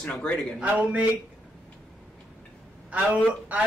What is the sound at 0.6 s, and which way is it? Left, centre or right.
Speech, centre.